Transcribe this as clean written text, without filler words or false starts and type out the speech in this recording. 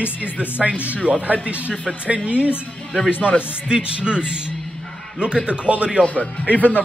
This is the same shoe. I've had this shoe for 10 years. There is not a stitch loose. Look at the quality of it. Even the